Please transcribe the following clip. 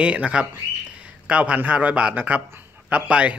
นี้นะครับ 9,500 บาทนะครับ รับไป